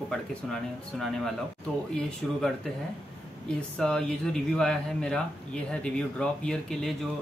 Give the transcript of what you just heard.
पढ़ के सुनाने वाला हूँ। तो ये शुरू करते हैं। ये जो रिव्यू आया है मेरा, ये है review drop year के लिए जो।